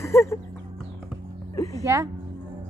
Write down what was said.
Yeah.